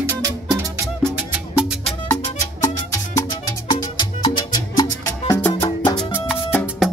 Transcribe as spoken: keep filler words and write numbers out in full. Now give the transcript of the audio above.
(no speech)